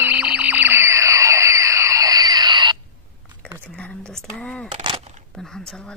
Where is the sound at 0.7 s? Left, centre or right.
Right.